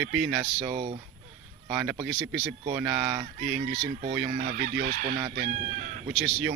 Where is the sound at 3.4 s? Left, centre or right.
Right.